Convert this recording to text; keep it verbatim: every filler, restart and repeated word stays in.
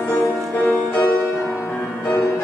(no speech)